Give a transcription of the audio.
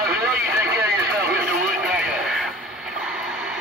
You take care of yourself, Mr. Woodpecker.